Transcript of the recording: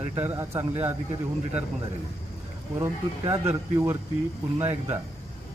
Retire, चांगले अधिकारी होऊन रिटायर पण झालेले, परंतु त्या धर्तीवरती पुन्हा एकदा.